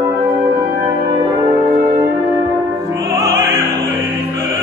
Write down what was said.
Sei euch.